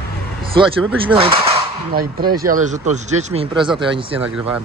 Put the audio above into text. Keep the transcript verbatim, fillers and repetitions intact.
Słuchajcie, my byliśmy na, na imprezie, ale że to z dziećmi impreza, to ja nic nie nagrywałem.